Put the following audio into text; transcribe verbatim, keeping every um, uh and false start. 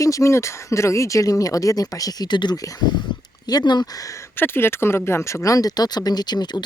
Pięć minut drogi dzieli mnie od jednej pasieki do drugiej. Jedną przed chwileczką robiłam przeglądy, to co będziecie mieć.